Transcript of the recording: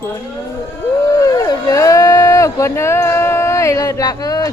เด้อ กวนเอ้ย เลิศรักเอ้ย